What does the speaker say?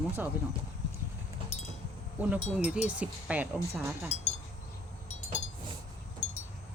โมงเช้าพี่น้อง อุณหภูมิอยู่ที่ 18 องศาค่ะ